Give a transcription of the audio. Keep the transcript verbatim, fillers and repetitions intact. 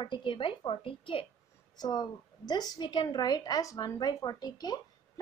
K by forty K. So this we can write as one by forty K.